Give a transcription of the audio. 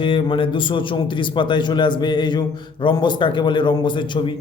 মানে 234 পাতায় চলে আসবে। এই যে রম্বস কাকে বলে, রম্বসের ছবি।